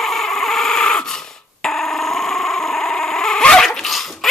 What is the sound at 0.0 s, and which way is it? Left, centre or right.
Dog, centre.